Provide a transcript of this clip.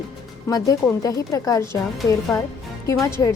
मध्ये कोणत्याही प्रकारच्या फेरफार किंवा छेड.